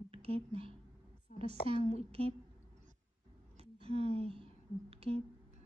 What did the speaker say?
Một kép này, sau đó sang mũi kép thứ hai một kép.